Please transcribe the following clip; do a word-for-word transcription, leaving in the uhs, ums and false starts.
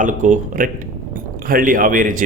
Taluk rate ಹಳ್ಳಿ, ಹಾವೇರಿ ಜಿಲ್ಲೆ.